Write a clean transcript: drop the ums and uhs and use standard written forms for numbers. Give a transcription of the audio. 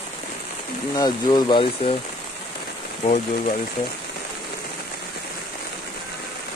इतना जोर बारिश है, बहुत जोर बारिश है।